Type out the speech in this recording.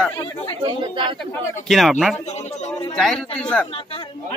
কি নাম আপনার? জাহিরুদ্দিন স্যার।